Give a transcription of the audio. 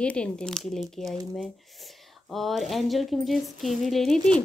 ये टिनटिन की लेके आई मैं। और एंजल की मुझे कीवी लेनी थी।